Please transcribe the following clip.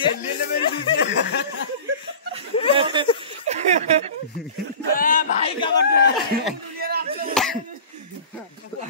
भाई का।